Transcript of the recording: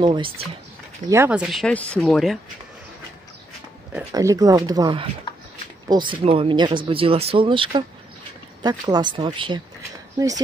Новости. Я возвращаюсь с моря. Легла в 2, 6:30 меня разбудило солнышко. Так классно вообще. Ну, естественно,